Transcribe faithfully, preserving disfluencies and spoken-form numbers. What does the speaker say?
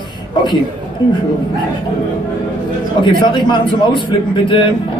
Okay. Okay, fertig machen zum Ausflippen, bitte.